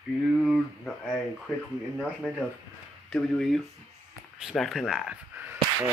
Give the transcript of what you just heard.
A quick announcement of WWE SmackDown Live.